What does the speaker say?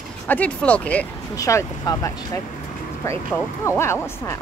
I did vlog it and showed the pub actually. It's pretty cool. Oh wow, what's that?